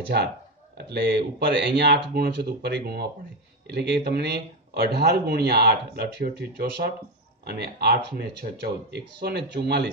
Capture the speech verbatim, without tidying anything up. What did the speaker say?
હજાર. એટલે ઉપર અહીંયા આઠ ગુણો છે તો ઉપર ગુણવા પડે, એટલે કે તમને અઢાર ગુણ્યા આઠ, અઠ્યો અઠ્યો ચોસઠ અને આઠ ને છ ચૌદ, એકસો ને ચુમ્માલીસ.